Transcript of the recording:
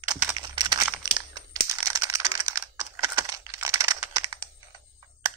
(no speech)